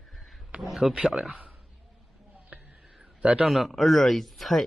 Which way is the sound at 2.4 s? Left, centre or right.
Right.